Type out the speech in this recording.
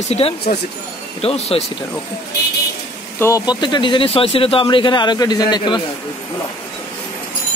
Seater? 6 seater. এটাও 6 seater, ওকে। তো প্রত্যেকটা ডিজাইনই 6 সিটার। তো আমরা এখানে আরেকটা ডিজাইন দেখতে পাচ্ছি।